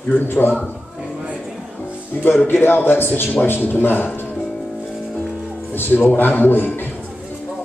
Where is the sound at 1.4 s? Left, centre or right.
Centre.